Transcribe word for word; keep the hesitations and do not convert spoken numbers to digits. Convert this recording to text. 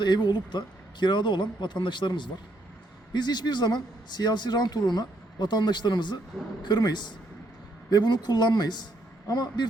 Evi olup da kirada olan vatandaşlarımız var. Biz hiçbir zaman siyasi rant uğruna vatandaşlarımızı kırmayız ve bunu kullanmayız. Ama bir